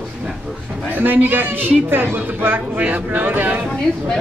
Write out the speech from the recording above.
And then you got your sheephead with the black and white stripe. Yep, no doubt.